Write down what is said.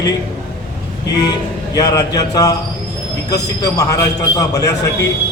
की या राज्याचा विकसित महाराष्ट्राचा भल्यासाठी.